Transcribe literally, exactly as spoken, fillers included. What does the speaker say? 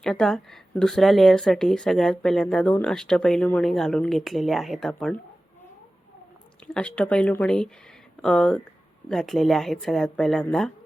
आता दुसऱ्या लेअरसाठी सगळ्यात पहिल्यांदा दोन अष्टपैलू मणी घालून घेतलेले आहेत आपण. अष्टपैलू मणी घातलेले आहेत सगळ्यात पहिल्यांदा.